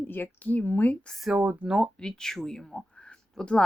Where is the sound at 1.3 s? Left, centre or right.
Right.